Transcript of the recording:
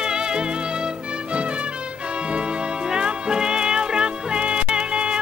รักแล้วรักแล้ว